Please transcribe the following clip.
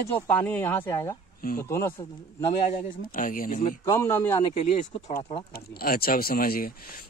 जो पानी यहाँ से आएगा तो दोनों से नमी आ जाएगा इसमें। आ गया। इसमें कम नमी आने के लिए इसको थोड़ा थोड़ा कर दिया। अच्छा, अब समझ गए।